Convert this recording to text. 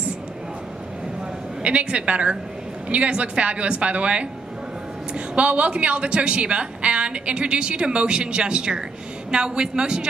It makes it better. And you guys look fabulous, by the way. Well, I welcome you all to Toshiba and introduce you to Motion Gesture. Now, with Motion